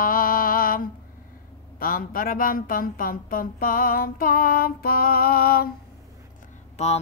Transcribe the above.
Bum ba bum bum bum bum bum bum bum. Bum.